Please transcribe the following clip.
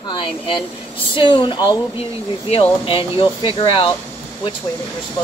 Time, and soon all will be revealed and you'll figure out which way that you're supposed.